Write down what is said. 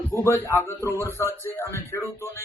ખૂબ જ આગતરો વરસાદ છે અને ખેડૂતોને.